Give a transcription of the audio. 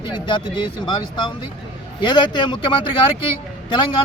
విద్యార్థి జేఏసీ భావిస్తూ ఉంది. ఏదైతే ముఖ్యమంత్రి గారికి తెలంగాణ